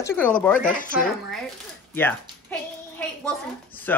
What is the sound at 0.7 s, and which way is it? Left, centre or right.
Speech, left.